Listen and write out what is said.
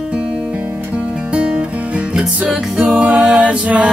You took the words right.